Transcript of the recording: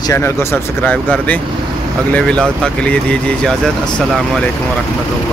Channel को subscribe कर दें। अगले व्लॉग तक के लिए दीजिए इजाज़त। अस्सलाम वालेकुम वरहमतुल्लाह।